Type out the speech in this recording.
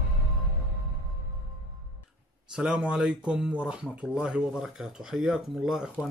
السلام عليكم ورحمة الله وبركاته، حياكم الله إخواني.